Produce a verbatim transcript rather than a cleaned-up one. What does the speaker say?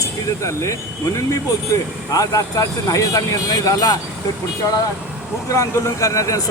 चुकीचं चाललंय म्हणून मी बोलतोय. आज आजचाच नाही याचा निर्णय झाला तर पुढच्या वेळा उग्र आंदोलन करण्याचा.